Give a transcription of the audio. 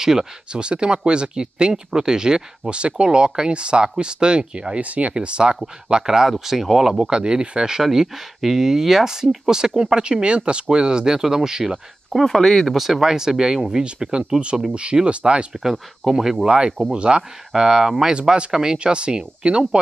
Mochila. Se você tem uma coisa que tem que proteger, você coloca em saco estanque. Aí sim, aquele saco lacrado que você enrola a boca dele e fecha ali. E é assim que você compartimenta as coisas dentro da mochila. Como eu falei, você vai receber aí um vídeo explicando tudo sobre mochilas, tá? Explicando como regular e como usar, mas basicamente é assim, o que não pode